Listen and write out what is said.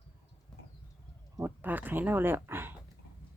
หดผักให้เราแล้ว